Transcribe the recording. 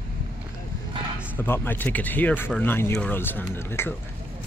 So I bought my ticket here for €9 and a little.